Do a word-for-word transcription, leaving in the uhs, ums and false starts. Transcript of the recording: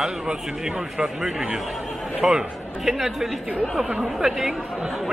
Was in Ingolstadt möglich ist. Toll. Ich kenne natürlich die Oper von Humperdinck.